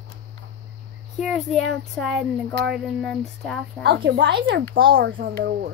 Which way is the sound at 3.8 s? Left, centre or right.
Right.